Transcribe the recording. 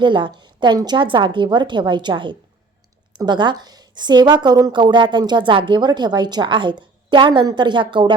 त्यांच्या जागेवर ठेवायच्या आहेत. बघा, सेवा करून कवड्या त्यांच्या जागेवर ठेवायच्या आहेत. त्यानंतर ह्या कवड्या.